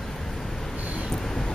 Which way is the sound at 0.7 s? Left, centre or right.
Right.